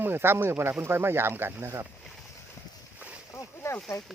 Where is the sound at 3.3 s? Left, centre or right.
Left.